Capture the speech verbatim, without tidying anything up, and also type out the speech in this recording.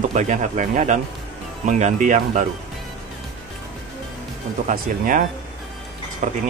Untuk bagian headlampnya dan mengganti yang baru. Untuk hasilnya seperti ini.